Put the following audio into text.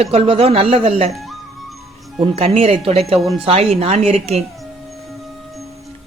கொள்வதோ நல்லதல்ல. உன் கண்ணீரை துடைக்க உன் சாயி நான் இருக்கேன்.